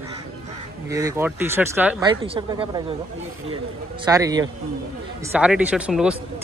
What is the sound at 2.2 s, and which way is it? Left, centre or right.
Speech, centre.